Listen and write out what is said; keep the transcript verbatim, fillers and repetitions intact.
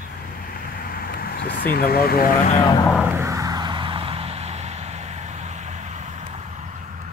Just seeing the logo on it now.